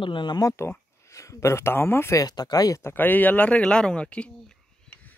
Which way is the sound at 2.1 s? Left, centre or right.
Left.